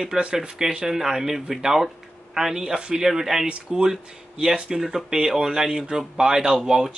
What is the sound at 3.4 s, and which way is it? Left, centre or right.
Speech, right.